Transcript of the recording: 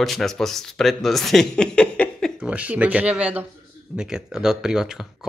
Ročne spretnosti. Tu imaš neke Ti boš že vedel. Neke, da odpri očko.